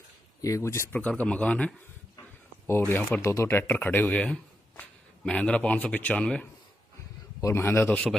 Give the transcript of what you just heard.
ये कुछ इस प्रकार का मकान है और यहाँ पर दो दो ट्रैक्टर खड़े हुए हैं, महिंद्रा 595 और महिंद्रा 200।